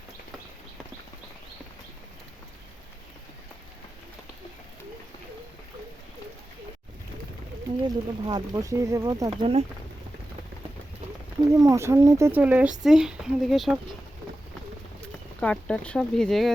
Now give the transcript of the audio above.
এই যে দুটো ভাত বসিয়ে দেবো, তার জন্য এই যে মশাল নিতে চলে এসেছি। ওদিকে সব কাঠ টাট সব ভিজে গেছে।